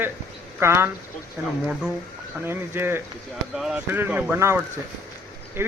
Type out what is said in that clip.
કાન, એનું મોઢું અને એની જે શરીરની બનાવટ છે. એવી.